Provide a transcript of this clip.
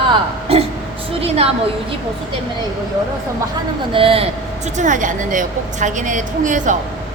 수리나 뭐 유지 보수 때문에 이거 열어서 뭐 하는 거는 추천하지 않는데요. 꼭 자기네 통해서.